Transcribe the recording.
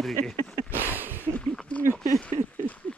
Enrique.